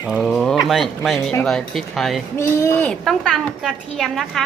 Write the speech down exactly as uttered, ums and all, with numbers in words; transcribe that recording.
โอ้ไม่ไม่มีอะไรพริกไทย มีต้องตำกระเทียมนะคะ